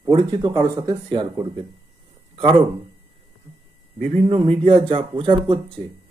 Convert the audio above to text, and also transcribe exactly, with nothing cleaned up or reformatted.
পরিচিত কারোর সাথে শেয়ার করবেন, কারণ বিভিন্ন মিডিয়া যা প্রচার করছে।